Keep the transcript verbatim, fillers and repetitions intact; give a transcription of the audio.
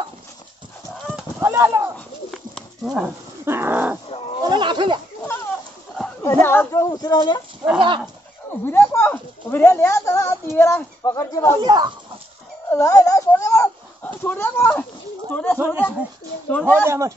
અલે અલે અલે નાખી લે. અલે આ જો ઉતરા લે. અલે ઉભી રે કો, ઉભી રે લે તારા આ દિવેલા પકડજે બાબુ. લાય લાય, છોડ દે, છોડ દે કો, છોડ દે, છોડ દે, છોડ દે.